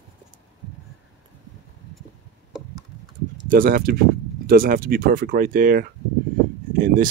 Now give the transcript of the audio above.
Doesn't have to be perfect right there. And this